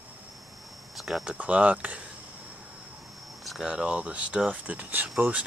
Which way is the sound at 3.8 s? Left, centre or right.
Right.